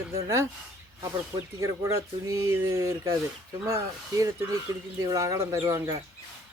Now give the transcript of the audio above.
இருந்தோன்னா அப்புறம் பொத்திக்கிற கூட துணி இது இருக்காது. சும்மா கீழே துணி கிழிச்சிருந்து இவ்வளோ அகலம் தருவாங்க.